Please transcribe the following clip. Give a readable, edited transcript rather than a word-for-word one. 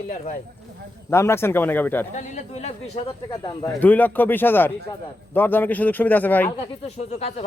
ভাই। দাম রাখছেন কেমন এই গাভিটার? এটা নিলে 2,20,000 টাকা দাম ভাই। 2,20,000। 20,000। দর দামে কি সুযোগ সুবিধা আছে ভাই? হালকা কিছু সুযোগ আছে।